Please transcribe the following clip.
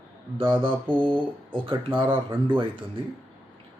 దాదాపు 1:30 2 అవుతుంది.